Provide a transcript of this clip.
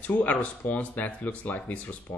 To a response that looks like this response.